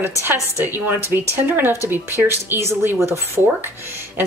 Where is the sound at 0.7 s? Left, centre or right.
Right.